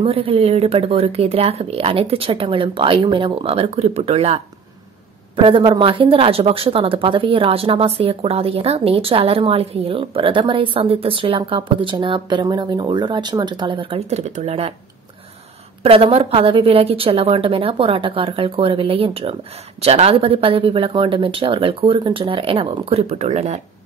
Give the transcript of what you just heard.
வன்முறைகளில் ஈடுபடுவோருக்கு எதிராகவே அனைத்து சட்டங்களும் பாயும் எனவும் அவர் குறிப்பிட்டுள்ளார். பிரதமர் மஹிந்த ராஜபக்ஷ தனது பதவியை ராஜினாமா செய்யக்கூடாது என நேற்று அலரி மாளிகையில் பிரதமரை சந்தித்த ஸ்ரீலங்கா பொதுஜன பெரமுனவின் உள்ளூராட்சி மன்ற தலைவர்கள் தெரிவித்துள்ளனர். பிரதமர் பதவி விலகிச் செல்ல வேண்டும் என போராட்டக்காரர்கள் கோரவில்லை என்றும் ஜனாதிபதி பதவி விலக வேண்டும் என்று அவர்கள் கூறுகின்றனர் எனவும் குறிப்பிட்டுள்ளனர்.